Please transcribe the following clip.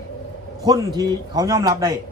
คนที่เขายอมรับได้